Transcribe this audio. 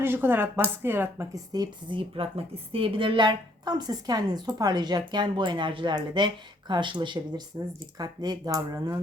Psikolojik olarak baskı yaratmak isteyip sizi yıpratmak isteyebilirler. Tam siz kendinizi toparlayacakken bu enerjilerle de karşılaşabilirsiniz. Dikkatli davranın.